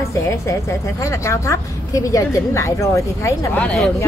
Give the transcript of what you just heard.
Sẽ thấy là cao thấp. Khi bây giờ chỉnh lại rồi thì thấy là bình thường nha.